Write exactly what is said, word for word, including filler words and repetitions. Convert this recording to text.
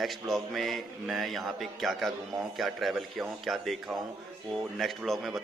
Next blog में मैं यहाँ पे क्या क्या घुमा हूँ, क्या ट्रैवल किया हूँ, क्या देखा हूँ, वो नेक्स्ट ब्लॉग में।